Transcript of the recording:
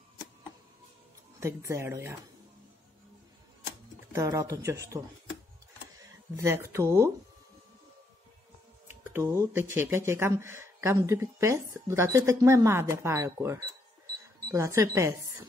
Tek zeroja. Këtë rrotën qështu. Dhe këtu, te qepja që e kam 2.5, do ta çoj tek më e madhja fare kur. Do ta çoj 5.